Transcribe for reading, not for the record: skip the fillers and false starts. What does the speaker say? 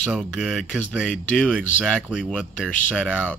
So good because they do exactly what they're set out.